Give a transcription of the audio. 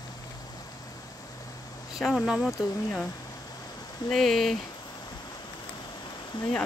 Sab hauv no muaj tus me nyuam lej, no yog.